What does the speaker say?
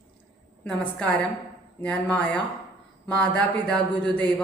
നമസ്കാരം, ഞാൻ മായ. മാതാപിതാ ഗുരു ദൈവം.